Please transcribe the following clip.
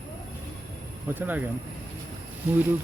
What's again?